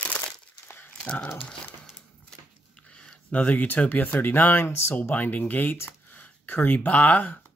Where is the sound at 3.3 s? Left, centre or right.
Left.